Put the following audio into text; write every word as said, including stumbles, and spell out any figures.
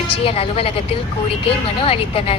ஆட்சியர் அலுவலகத்தில் கோரிக்கை மனு அளித்தனர்.